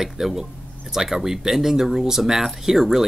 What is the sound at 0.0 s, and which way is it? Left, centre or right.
A man's voice, centre.